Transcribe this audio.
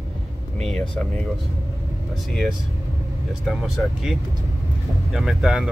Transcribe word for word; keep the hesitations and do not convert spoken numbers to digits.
Millas, amigos. Así es. Ya estamos aquí. Ya me está dando.